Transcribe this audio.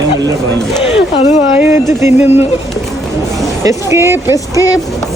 അത് വായി വെച്ച് തിന്നുന്നു. Escape, escape.